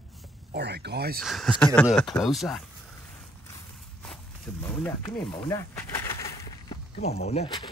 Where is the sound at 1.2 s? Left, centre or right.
Centre.